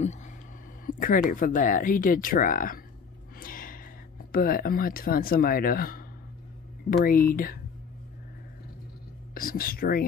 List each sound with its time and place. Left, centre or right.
0.8 s speech: left
3.3 s gasp: left
4.3 s speech: left
9.3 s speech: left